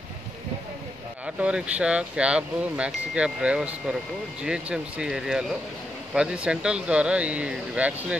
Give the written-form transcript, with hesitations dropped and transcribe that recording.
Auto rickshaw, cab, maxi cab drivers కొరకు GHMC ఏరియాలో 10 సెంటర్ల ద్వారా ఈ వ్యాక్సినేషన్.